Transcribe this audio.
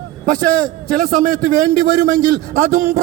പക്ഷേ ചില സമയത്ത് വേണ്ടി വരുമെങ്കിൽ അതും.